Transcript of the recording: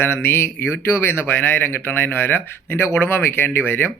നീ യൂട്യൂബിൽ നിന്ന് 10,000 കിട്ടണതിന് പകരം നിന്റെ കുടുംബം വിൽക്കേണ്ടി വരും.